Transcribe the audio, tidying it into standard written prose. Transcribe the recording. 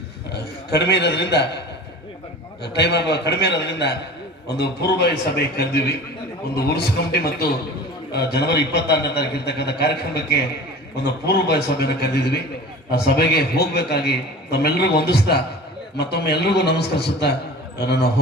ಕಡಿಮೆ ಇರೋದ್ರಿಂದ, ಟೈಮ್ ಕಡಿಮೆ ಇರೋದ್ರಿಂದ ಒಂದು ಪೂರ್ವಭಾವಿ ಸಭೆ ಕರೆದಿವಿ. ಒಂದು ಉರುಸ್ ಕಮಿಟಿ ಮತ್ತು ಜನವರಿ 26ನೇ ತಾರೀಕು ಇರ್ತಕ್ಕಂಥ ಕಾರ್ಯಕ್ರಮಕ್ಕೆ ಒಂದು ಪೂರ್ವಭಾವಿ ಸಭೆಯನ್ನು ಕರೆದಿದ್ವಿ. ಆ ಸಭೆಗೆ ಹೋಗ್ಬೇಕಾಗಿ ತಮ್ಮೆಲ್ಲರಿಗೂ ವಂದಿಸ್ತಾ, ಮತ್ತೊಮ್ಮೆ ಎಲ್ರಿಗೂ ನಮಸ್ಕರಿಸುತ್ತಾ ನಾನು.